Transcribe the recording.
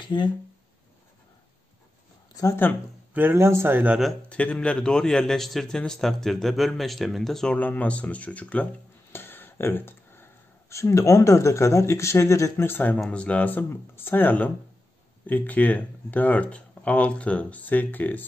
2. Zaten verilen sayıları, terimleri doğru yerleştirdiğiniz takdirde bölme işleminde zorlanmazsınız çocuklar. Evet. Şimdi 14'e kadar ikişerli ritmik saymamız lazım. Sayalım. 2, 4, 6, 8,